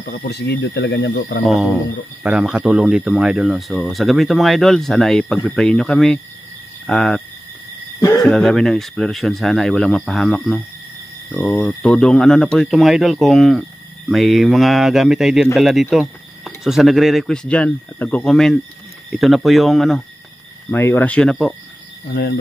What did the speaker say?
Napakapursigido talaga niya, bro, para makatulong, bro. Para makatulong dito, mga idol, no. So sa gabi ito, mga idol, sana ay pagpipray nyo kami at sa gagawin ng exploration sana ay walang mapahamak, no. So todong ano na po ito, mga idol, kung may mga gamit tayo din dala dito. So sa nagre-request dyan at nagko-comment, ito na po yung ano, may orasyon na po. Ano yan, bro?